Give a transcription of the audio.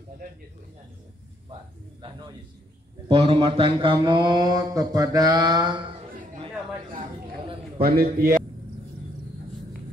Penghormatan kamoe kepada panitia.